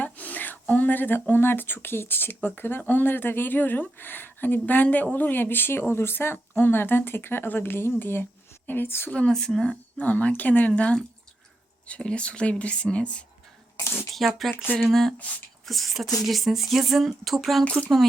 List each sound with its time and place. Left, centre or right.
0.0 s a sound: left
1.3 s speech: left
9.0 s speech: centre
9.3 s speech: centre
10.0 s speech: left
14.2 s speech: centre
15.6 s speech: centre